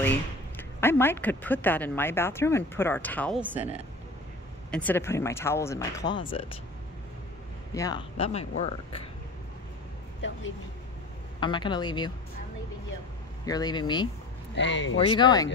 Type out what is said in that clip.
I might could put that in my bathroom and put our towels in it instead of putting my towels in my closet. Yeah, that might work. Don't leave me. I'm not going to leave you. I'm leaving you. You're leaving me? Hey, where are you going?